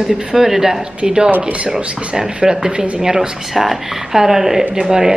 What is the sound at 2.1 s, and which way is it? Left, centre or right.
Speech, centre.